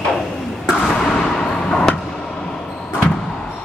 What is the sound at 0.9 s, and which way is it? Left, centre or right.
Vehicle, centre.